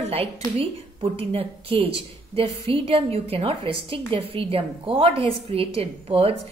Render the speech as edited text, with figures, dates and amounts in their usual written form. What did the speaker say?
Like to be put in a cage. Their freedom, you cannot restrict their freedom. God has created birds.